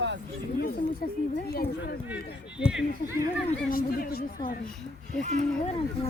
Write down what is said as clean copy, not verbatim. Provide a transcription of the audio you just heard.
Если мы сейчас не выиграем, то нам будет уже сложно. Если мы не выиграем, то нам